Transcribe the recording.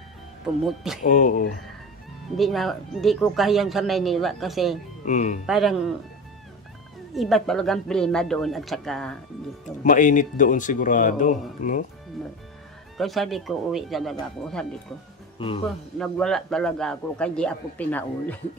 Pumuti. Oo. Hindi ko kaya sa Maynila kasi parang iba talagang klima doon at saka dito. Mainit doon sigurado, no? Kaya sabi ko, uwi talaga ako. Sabi ko, nagwala talaga ako kaya di ako pinauli.